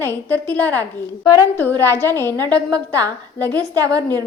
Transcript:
नाही तर तिला राग येईल. परंतु राजाने न डगमगता लगेच त्यावर निर्णय.